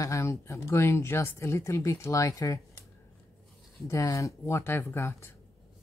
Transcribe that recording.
I'm going just a little bit lighter than what I've got.